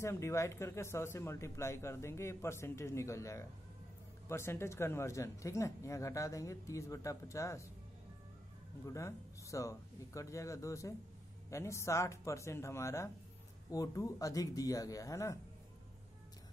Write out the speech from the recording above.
हम डिवाइड करके 100 से मल्टीप्लाई कर देंगे, ये परसेंटेज निकल जाएगा, परसेंटेज कन्वर्जन, ठीक ना। यहाँ घटा देंगे 30/50 गुना 100, ये कट जाएगा 2 से, यानी 60% हमारा O2 अधिक दिया गया है ना।